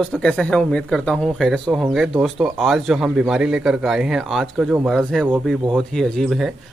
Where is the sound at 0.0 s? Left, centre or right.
Centre.